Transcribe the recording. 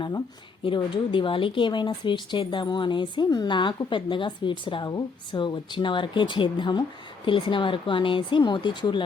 ఈరోజు దివాళీకి ఏమైనా స్వీట్స్ చేద్దాము అనేసి, నాకు పెద్దగా స్వీట్స్ రావు, సో వచ్చిన వరకే చేద్దాము, తెలిసిన వరకు అనేసి మోతీచూర్.